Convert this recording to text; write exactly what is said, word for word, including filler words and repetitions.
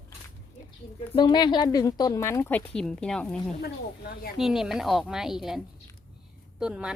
เบิ่งแม่แล้วดึงต้นมันคอยถิ่มพี่น้องนี่นี่ มันหกเนาะอย่าง นี่นี่มันออกมาอีกแล้วนี่ต้นมัน